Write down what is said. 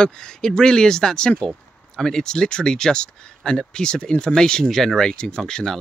It really is that simple. I mean, it's literally just a piece of information generating functionality.